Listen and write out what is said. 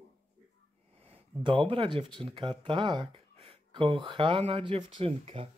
Dobra dziewczynka, tak. Kochana dziewczynka.